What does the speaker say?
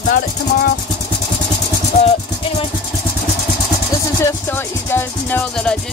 About it tomorrow. But anyway, this is just to let you guys know that I did.